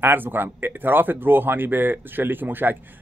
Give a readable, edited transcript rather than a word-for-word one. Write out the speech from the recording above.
عرض می‌کنم اعتراف روحانی به شلیک موشک.